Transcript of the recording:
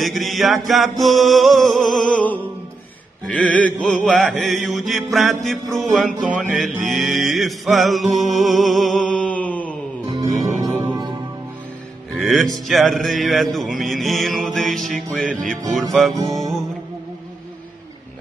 Alegria acabou. Pegou arreio de prata e pro Antônio ele falou: este arreio é do menino, deixe com ele, por favor.